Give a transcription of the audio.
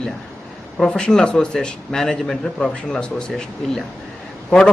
ഇല്ല. Professional association, മാനേജ്മെൻറ്റിന് professional association ഇല്ല. Code.